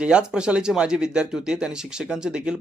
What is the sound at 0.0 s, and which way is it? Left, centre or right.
Speech, centre.